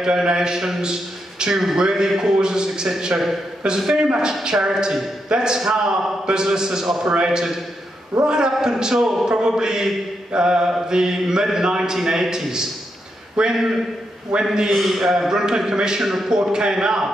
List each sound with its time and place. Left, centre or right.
0.0 s a man's voice: centre
4.3 s a man's voice: centre
14.7 s a man's voice: centre